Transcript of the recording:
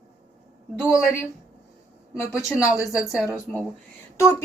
доларів. Ми починали за це розмову. То